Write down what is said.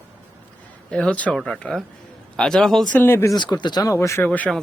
এ হচ্ছে ওড়নাটা। আর যারা হোলসেল নিয়ে বিজনেস করতে চান, অবশ্যই অবশ্যই আমাদের।